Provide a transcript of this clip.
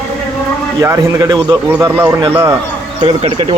ಯಾರು ಹಿಂದ್ಗಡೆ ಉಳ್ದಾರಲ್ಲ ಅವ್ರನ್ನೆಲ್ಲ ತೆಗೆದು ಕಟ್ಕಟ್ಟಿ.